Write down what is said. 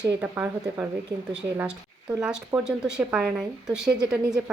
সে এটা পার হতে পারবে, কিন্তু সে লাস্ট পর্যন্ত সে পারে নাই। তো সে যেটা নিজে।